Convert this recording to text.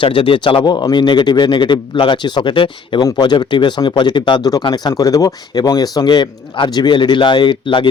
Charger দিয়ে চালাবো। আমি নেগেটিভে নেগেটিভ লাগাচ্ছি সকেটে এবং পজিটিভের সঙ্গে পজিটিভ তার দুটো কানেকশান করে দেবো এবং এর সঙ্গে RGB LED light লাগিয়ে।